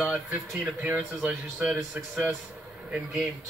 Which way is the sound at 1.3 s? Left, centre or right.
Centre.